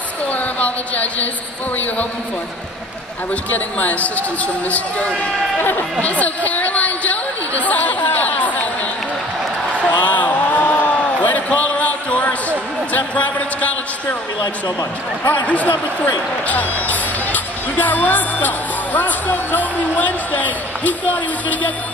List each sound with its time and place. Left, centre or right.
0.3 s a sound: left
3.4 s speech: left
5.6 s speech: left
5.9 s chatter: left
9.9 s a sound: left
15.4 s speech: left
16.4 s music: left
18.9 s speech: left